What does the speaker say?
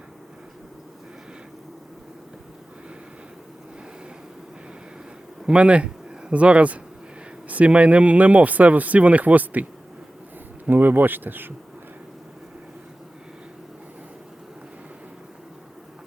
У мене зараз сімей нема, всі вони хвости. Ну ви бачите, що.